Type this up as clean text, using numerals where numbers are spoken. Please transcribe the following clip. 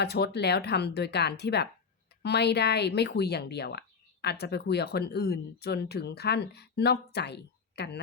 ประชดแล้วทำโดยการที่แบบ ไม่ได้ไม่คุยอย่างเดียวอะอาจจะไปคุยกับคนอื่นจนถึงขั้นนอกใจกัน